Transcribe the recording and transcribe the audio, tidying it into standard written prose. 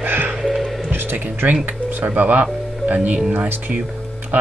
Just taking a drink, sorry about that, and eating an ice cube.